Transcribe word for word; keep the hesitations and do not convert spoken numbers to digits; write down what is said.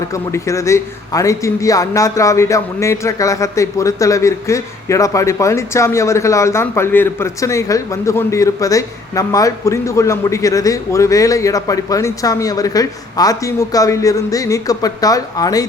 பார்க்க முடிகிறது. அனைத்திந்திய அண்ணா திராவிட முன்னேற்ற கழகத்தை பொறுத்தளவிற்கு எடப்பாடி பழனிசாமி அவர்களால் தான் பல்வேறு பிரச்சனைகள் வந்து கொண்டு இருப்பதை நம்மால் புரிந்து கொள்ள முடிகிறது. ஒருவேளை எடப்பாடி பழனிசாமி அவர்கள் அதிமுகவிலிருந்து நீக்கப்பட்டால் அனைத்து.